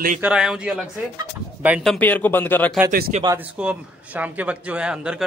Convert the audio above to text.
लेकर आया हूँ जी अलग से, बैंटम पेयर को बंद कर रखा है, तो इसके बाद इसको अब शाम के वक्त जो है अंदर कर।